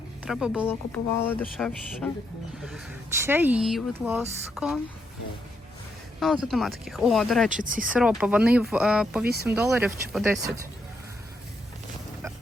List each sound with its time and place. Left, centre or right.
0.3 s speech: centre
6.1 s speech: centre
7.5 s speech: right
7.9 s speech: centre
9.2 s speech: right
9.5 s speech: centre